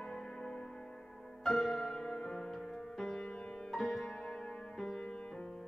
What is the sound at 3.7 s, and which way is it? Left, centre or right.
Music, centre.